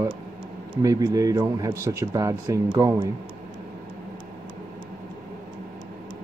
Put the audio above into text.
But maybe they don't have such a bad thing going.